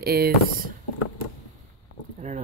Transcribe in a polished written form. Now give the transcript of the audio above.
Is, I don't know.